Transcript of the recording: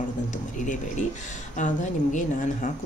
ಮಾಡೋದಂತೂ ಮರೀಲೇಬೇಡಿ. ಆಗ ನಿಮಗೆ ನಾನು ಹಾಕುವ.